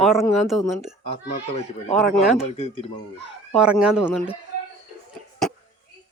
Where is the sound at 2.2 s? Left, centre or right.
Centre.